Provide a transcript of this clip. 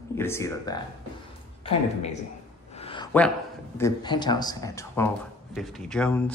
You get to see that. Kind of amazing. Well, the penthouse at 1250 Jones.